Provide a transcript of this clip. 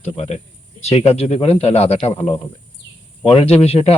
পারে, সেই কাজ যদি করেন তাহলে আদাটা ভালো হবে। পরের যে বিষয়টা,